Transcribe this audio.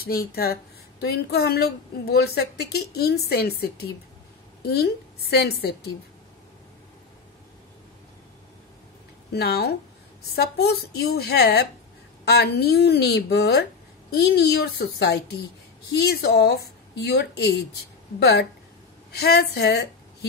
नहीं था, तो इनको हम लोग बोल सकते कि insensitive, insensitive. Now suppose you have a new neighbor in your society. He is of your age but has